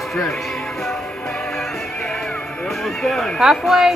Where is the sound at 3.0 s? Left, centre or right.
Centre.